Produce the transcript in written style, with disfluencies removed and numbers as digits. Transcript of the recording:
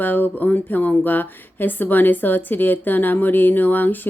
온 평원과 헤스본에서 치리했던 아모리인의 왕.